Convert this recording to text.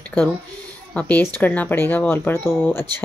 करूँ, पेस्ट करना पड़ेगा वॉल पर तो अच्छा।